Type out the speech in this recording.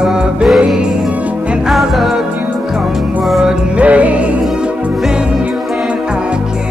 Babe, and I love you come what may. Then you and I can.